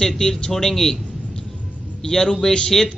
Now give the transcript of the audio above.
से तीर छोड़ेंगे। यरूब्बेशेत।